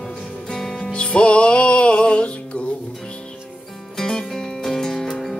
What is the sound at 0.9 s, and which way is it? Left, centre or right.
Music, left.